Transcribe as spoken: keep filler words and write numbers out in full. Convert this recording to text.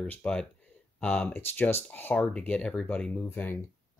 But um, it's just hard to get everybody moving.